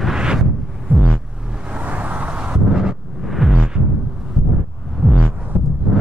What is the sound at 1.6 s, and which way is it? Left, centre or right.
Vehicle, right.